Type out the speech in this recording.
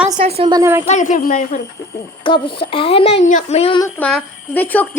Al sen şunu, ben hemen Ben yaparım, ben yaparım. Kabus hemen yapmayı unutma. Ve çok.